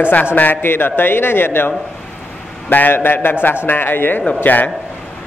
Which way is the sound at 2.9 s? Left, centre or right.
Left.